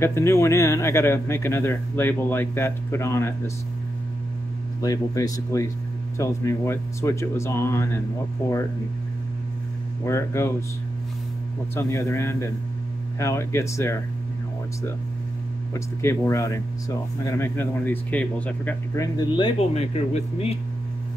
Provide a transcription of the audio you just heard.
Got the new one in. I got to make another label like that to put on it. This label basically tells me what switch it was on and what port and where it goes, what's on the other end and how it gets there. You know, what's the cable routing. So I got to make another one of these cables. I forgot to bring the label maker with me.